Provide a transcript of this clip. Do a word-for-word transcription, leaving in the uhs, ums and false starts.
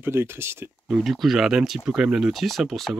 Peu d'électricité. Donc du coup, j'ai regardé un petit peu quand même la notice, hein, pour savoir.